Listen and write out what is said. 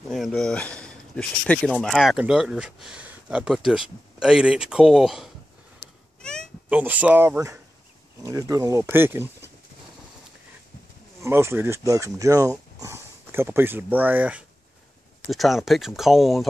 And just picking on the high conductors, I put this 8-inch coil on the Sovereign. I'm just doing a little picking. Mostly I just dug some junk, a couple pieces of brass, just trying to pick some coins.